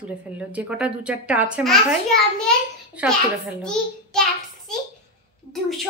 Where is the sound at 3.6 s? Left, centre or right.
Centre.